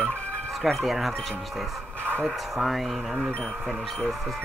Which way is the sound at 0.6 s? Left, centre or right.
Centre.